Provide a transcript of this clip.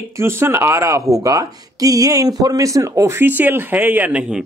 Question आ रहा होगा कि ये इंफॉर्मेशन ऑफिशियल है या नहीं।